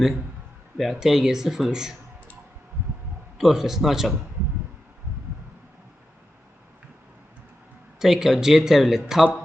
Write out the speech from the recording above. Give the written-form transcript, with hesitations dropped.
Veya TG03 dosyasını açalım. Tekrar CTRL Tab.